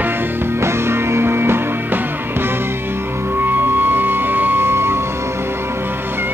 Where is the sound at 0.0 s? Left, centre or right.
Right.